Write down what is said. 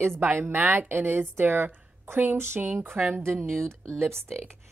is by MAC and it's their Cremesheen Creme de Nude lipstick.